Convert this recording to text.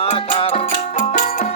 আকার।